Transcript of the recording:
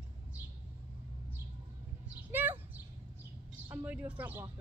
Now, I'm going to do a front walk.